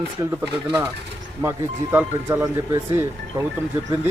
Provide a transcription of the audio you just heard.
Skilled పద్ధతిన మాకు జీతాలు పెంచాలని చెప్పేసి ప్రభుత్వం చెప్పింది.